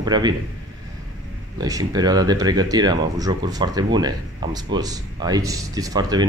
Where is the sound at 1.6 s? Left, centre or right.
Centre.